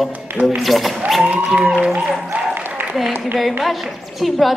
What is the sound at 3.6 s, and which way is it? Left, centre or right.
Speech, centre.